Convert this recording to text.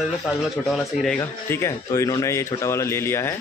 लो, ताज वाला छोटा वाला सही रहेगा, ठीक है। तो इन्होंने ये छोटा वाला ले लिया है।